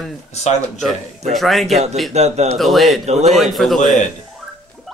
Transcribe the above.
Silent J. We're trying to get the lid. We're going for the lid.